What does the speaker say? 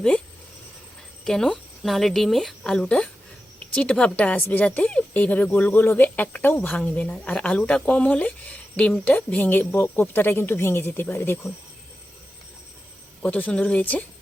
কেন নাহলে ডিমে আলুটা চিট ভাবটা আসবে, যাতে এইভাবে গোল গোল হবে, একটাও ভাঙবে না। আর আলুটা কম হলে ডিমটা ভেঙে, কোপ্তাটা কিন্তু ভেঙে যেতে পারে। দেখুন কত সুন্দর হয়েছে।